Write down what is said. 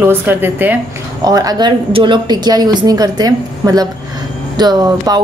Close कर देते हैं। और अगर जो लोग टिकिया यूज़ नहीं करते, मतलब।